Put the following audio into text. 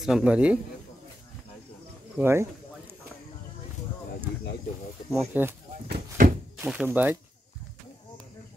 Srambari. Khowai. Mo khe bike.